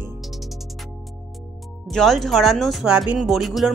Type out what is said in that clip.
জল ঝরানো সয়াবিন বড়িগুলোর।